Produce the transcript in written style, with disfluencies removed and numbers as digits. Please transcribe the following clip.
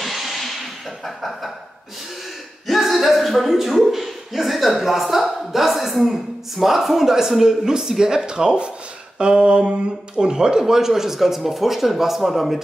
Hier seht ihr herzlich bei YouTube. Hier seht ihr ein Blaster. Das ist ein Smartphone, da ist so eine lustige App drauf. Und heute wollte ich euch das Ganze mal vorstellen, was man damit